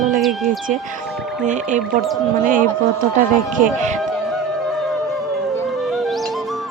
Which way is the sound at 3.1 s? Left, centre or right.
Right.